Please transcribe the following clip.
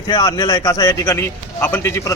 इथे आणलेला आहे कसा या ठिकाणी आपण त्याची.